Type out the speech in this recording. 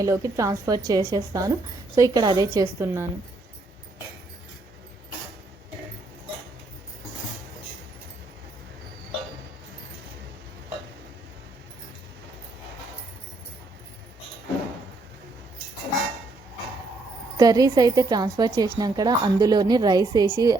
గిన్నెలోకి ట్రాన్స్ఫర్ చేసేస్తాను. సో ఇక్కడ అదే చేస్తున్నాను. కర్రీస్ అయితే ట్రాన్స్ఫర్ చేసినాక అందులోనే రైస్ వేసి.